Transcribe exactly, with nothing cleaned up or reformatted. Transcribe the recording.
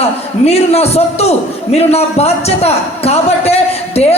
మీరు నా సొత్తు, మీరు నా బాధ్యత. కాబట్టే.